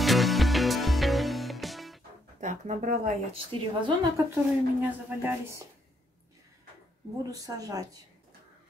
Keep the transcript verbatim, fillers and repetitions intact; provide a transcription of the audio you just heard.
Так, набрала я четыре вазона, которые у меня завалялись. Буду сажать.